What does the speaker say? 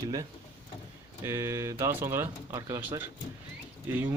Daha sonra arkadaşlar.